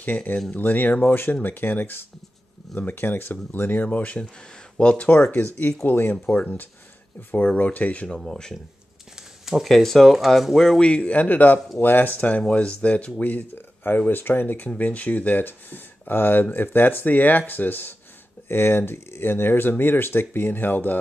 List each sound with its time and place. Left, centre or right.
0.0 s speech: left
9.1 s speech: centre
10.8 s speech: centre